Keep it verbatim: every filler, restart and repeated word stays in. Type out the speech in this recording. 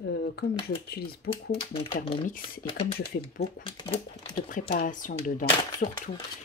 Euh, comme j'utilise beaucoup mon Thermomix et comme je fais beaucoup, beaucoup de préparation dedans, surtout.